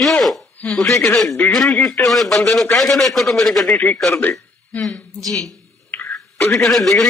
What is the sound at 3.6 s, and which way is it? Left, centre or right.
Speech, centre.